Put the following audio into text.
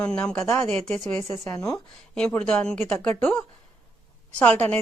ఉన్నాం కదా, అది ఎత్తేసి వేసేసాను. ఇప్పుడు దానికి తగ్గట్టు సాల్ట్ అనేది.